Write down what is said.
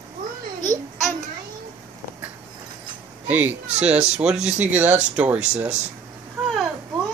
The end. Hey, sis, what did you think of that story, sis?